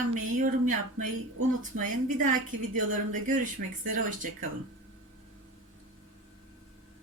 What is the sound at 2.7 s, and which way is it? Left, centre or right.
A woman's voice, right.